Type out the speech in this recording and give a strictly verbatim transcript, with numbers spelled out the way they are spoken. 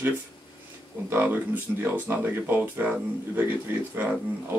Schliff und dadurch müssen die auseinandergebaut werden, übergedreht werden.